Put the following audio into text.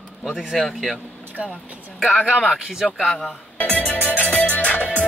어떻게 생각해요? 기가 막히죠. 까가 막히죠, 까가.